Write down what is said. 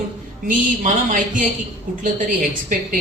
मला माहिती आहे की कुठलं तरी एक्सपेक्टेशन.